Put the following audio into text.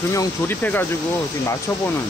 금형 조립해가지고 지금 맞춰보는.